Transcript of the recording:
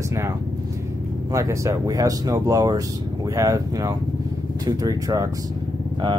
Now, like I said, we have snow blowers, we have, you know, 2-3 trucks.